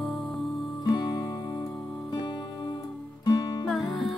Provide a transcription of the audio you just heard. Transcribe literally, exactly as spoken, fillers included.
(no speech)